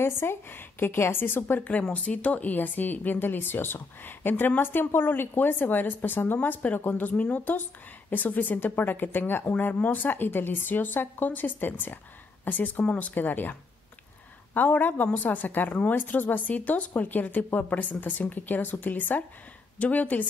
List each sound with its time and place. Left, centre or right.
0.0 s a woman's voice: left